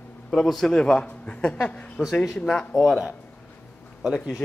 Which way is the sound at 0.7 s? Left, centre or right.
Centre.